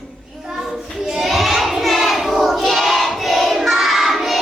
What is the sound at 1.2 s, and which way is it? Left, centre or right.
Child singing, centre.